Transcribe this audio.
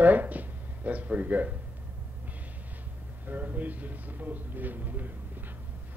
Right? That's pretty good. Or at least it's supposed to be in the wind.